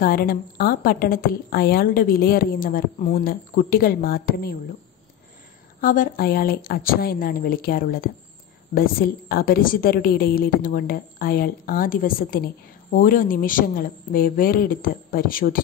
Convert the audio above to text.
കാരണം ആ പട്ടണത്തിൽ അയാളുടെ വിലയറിയുന്നവർ 3 കുട്ടികൾ മാത്രമേ ഉള്ളൂ. അവർ അയാളെ അച്ഛ എന്നാണ് വിളിക്കാറുള്ളത്. ബസ്സിൽ അപരിചിതരുടെ ഇടയിലിരുന്നു കൊണ്ട് അയാൾ ആ ദിവസത്തിനെ ഓരോ നിമിഷങ്ങളും വെവ്വേറെ എടുത്ത് പരിശോധിച്ചു.